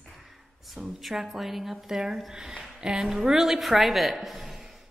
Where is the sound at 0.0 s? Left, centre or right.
Centre.